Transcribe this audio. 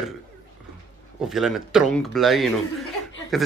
Of julle in 'n tronk bly en of dit.